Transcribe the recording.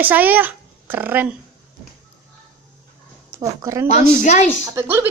Saya ya keren. Wah, keren Wangi guys. HP gue lebih.